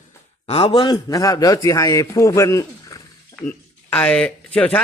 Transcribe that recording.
เอาเบิ้งนะครับ เดี๋ยวสิให้ผู้เพิ่น ไอเชี่ยวชาญ